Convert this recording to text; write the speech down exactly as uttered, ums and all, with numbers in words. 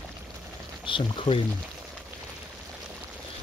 Some cream.